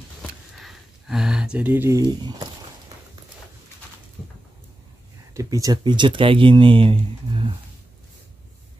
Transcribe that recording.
Nah, jadi dipijat-pijat kayak gini.